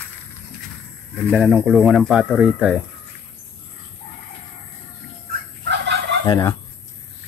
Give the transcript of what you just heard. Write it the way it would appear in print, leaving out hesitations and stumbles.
Ganda na ng kulungan ng pato rito eh. Ayan ah.